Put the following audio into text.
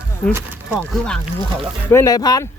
ท้องคือว่างหิวเขาแล้ว เป็นไหนพัน